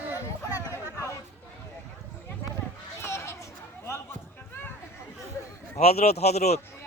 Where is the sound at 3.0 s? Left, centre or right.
Left.